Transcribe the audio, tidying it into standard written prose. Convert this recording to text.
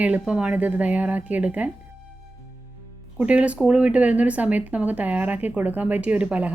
എളുപ്പമാണിത് തയ്യാറാക്കിയെടുക്കാൻ. കുട്ടികൾ സ്കൂൾ വിട്ട് വരുന്നൊരു സമയത്ത് നമുക്ക് തയ്യാറാക്കി കൊടുക്കാൻ പറ്റിയ ഒരു പലഹാരം.